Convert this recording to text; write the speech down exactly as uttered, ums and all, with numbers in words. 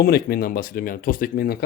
Somun ekmeğinden bahsediyorum yani tost ekmeğinden.